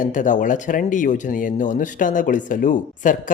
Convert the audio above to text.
ಹಂತದ ಒಳಚರಂಡಿ ಯೋಜನೆಯನ್ನು ಅನುಷ್ಠಾನಗೊಳಿಸಲು ಸರ್ಕಾರ.